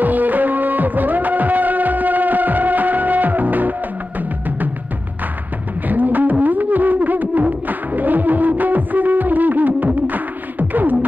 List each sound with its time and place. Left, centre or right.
0.0 s music: right
5.9 s music: right